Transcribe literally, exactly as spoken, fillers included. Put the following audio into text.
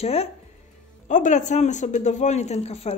Obracamy sobie dowolnie ten kafelek.